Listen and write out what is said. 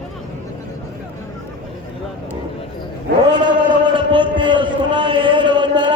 మూడవ రౌండ్ పూర్తి చేసుకున్నాయి. 700.